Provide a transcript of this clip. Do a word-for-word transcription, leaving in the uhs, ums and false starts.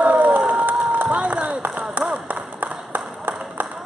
Weiter, Edgar, komm!